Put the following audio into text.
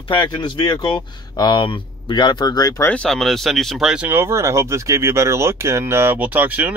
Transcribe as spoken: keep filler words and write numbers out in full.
Packed in this vehicle. Um, we got it for a great price. I'm gonna send you some pricing over, and I hope this gave you a better look, and, uh, we'll talk soon.